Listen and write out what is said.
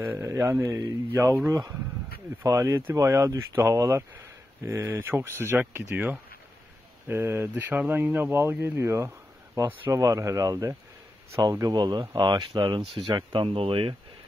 Yani yavru faaliyeti bayağı düştü. Havalar çok sıcak gidiyor. Dışarıdan yine bal geliyor. Basra var herhalde. Salgı balı ağaçların sıcaktan dolayı.